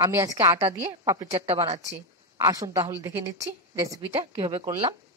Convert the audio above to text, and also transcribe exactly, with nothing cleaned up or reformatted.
আমি আজকে আটা দিয়ে পাপড়ি চাটটা বানাচ্ছি। আসুন তাহলে দেখে নিচ্ছি রেসিপিটা কীভাবে করলাম।